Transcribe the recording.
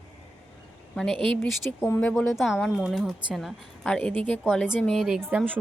মানে এই বৃষ্টি কমবে বলে তো আমার মনে হচ্ছে না। আর এদিকে কলেজে মেয়ের এক্সাম।